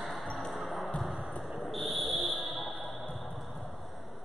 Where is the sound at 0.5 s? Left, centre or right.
Centre.